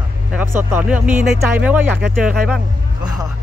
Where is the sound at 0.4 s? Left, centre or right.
Centre.